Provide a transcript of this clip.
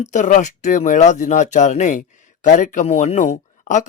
ಅಂತಾರಾಷ್ಟ್ರೀಯ ಮಹಿಳಾ ದಿನಾಚರಣೆ ಕಾರ್ಯಕ್ರಮವನ್ನು.